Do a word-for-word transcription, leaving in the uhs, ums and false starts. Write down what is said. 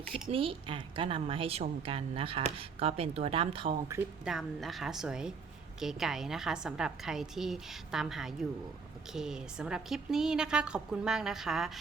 คลิปนี้อ่ะก็นำมาให้ชมกันนะคะ ก็เป็นตัวด้ามทองคลิปดำนะคะ สวยเก๋ไก๋นะคะสำหรับใครที่ตามหาอยู่ โอเคสำหรับคลิปนี้นะคะ ขอบคุณมากนะคะ